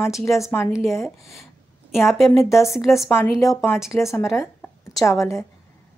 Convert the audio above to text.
5 गिलास पानी लिया है। यहाँ पे हमने 10 गिलास पानी लिया और 5 गिलास हमारा चावल है।